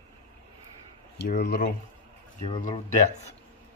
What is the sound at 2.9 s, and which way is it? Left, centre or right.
Speech, left.